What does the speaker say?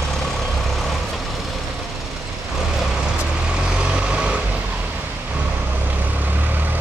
(no speech)